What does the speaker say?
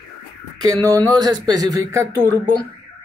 Que no nos especifica turbo.